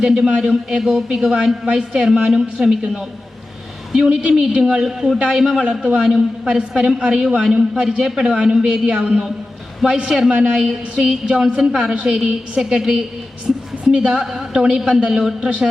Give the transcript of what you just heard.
പ്രസിഡന്റുമാരും ഏകോപിപ്പിക്കുവാൻ vice ചെയർമാനും ശ്രമിക്കുന്നു. Unit മീറ്റിംഗുകൾ കൂട്ടായ്മ വളർത്തുവാനും പരസ്പരം അറിയുവാനും പരിചയപ്പെടുവാനും വേദിയാവുന്നു. വൈസ് ചെയർമാനായി Shri Johnson Parassery, secretary Smitha Tony Panthalloor, treasurer.